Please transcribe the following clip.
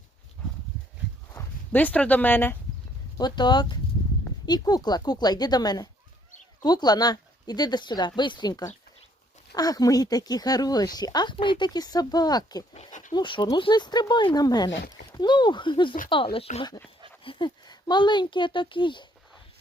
Быстро до мене. Отак. І кукла, кукла, йди до мене. Кукла, на, іди до сюди, быстренько. Ах, мої такі хороші, ах, мої такі собаки. Ну що, ну не стрибай на мене. Ну, звалиш мене. Маленький такий.